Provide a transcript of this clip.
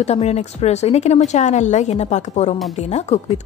Tamilan Express. இன்றைக்கி நம்ம சேனலில் என்ன பார்க்க போகிறோம் அப்படின்னா, குக் வித்